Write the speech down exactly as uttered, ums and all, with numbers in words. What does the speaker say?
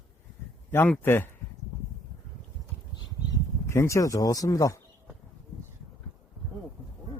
양떼. 경치도 좋습니다.